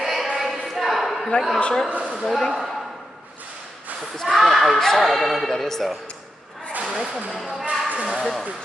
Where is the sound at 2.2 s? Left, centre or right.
Centre.